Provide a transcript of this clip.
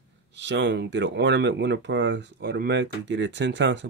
Shown, get an ornament, win a prize automatically, get a 10 times.